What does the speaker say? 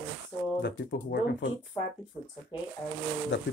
So The people who working for don't eat fatty foods, okay? I will. The people.